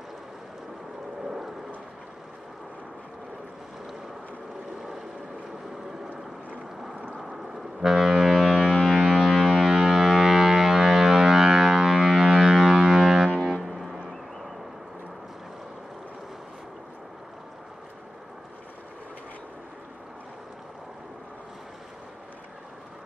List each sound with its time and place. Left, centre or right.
1.2 s vehicle: centre
4.7 s vehicle: centre
7.5 s ship: centre
13.6 s foghorn: centre